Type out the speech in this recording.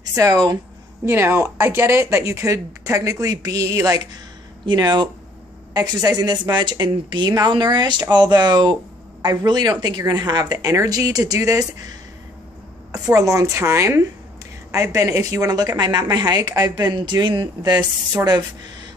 So, you know, I get it that you could technically be like, you know, exercising this much and be malnourished, although I really don't think you're going to have the energy to do this for a long time. I've been, if you want to look at my MapMyHike, I've been doing this sort of